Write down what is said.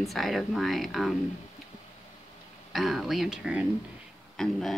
Inside of my lantern, and then.